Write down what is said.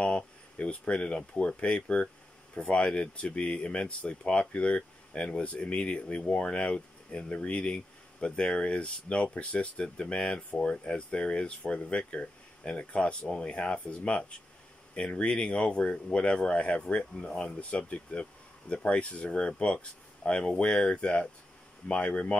It was printed on poor paper, provided to be immensely popular, and was immediately worn out in the reading, but there is no persistent demand for it as there is for the Vicar, and it costs only half as much. In reading over whatever I have written on the subject of the prices of rare books, I am aware that my remarks